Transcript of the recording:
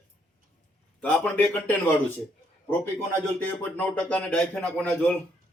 તો આ પણ બે કન્ટેન્ટ વાળું છે, પ્રોપિકોનાઝોલ 13.9% અને ડાયફેનાકોનાઝોલ.